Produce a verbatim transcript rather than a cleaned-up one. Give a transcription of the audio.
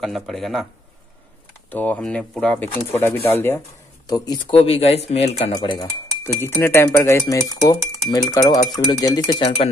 करना पड़ेगा ना। तो हमने पूरा बेकिंग सोडा भी डाल दिया, तो इसको भी गाइस मेल्ट करना पड़ेगा। तो जितने टाइम पर गाइस मैं इसको मेल्ट करो, आप सभी लोग जल्दी से चैनल पर।